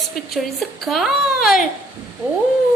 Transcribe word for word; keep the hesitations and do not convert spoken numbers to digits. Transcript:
Picture is a car. Oh.